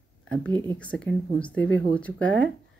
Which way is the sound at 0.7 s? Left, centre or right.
Centre.